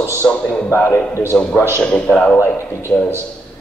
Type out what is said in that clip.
Something about it, there's a rush of it that I like because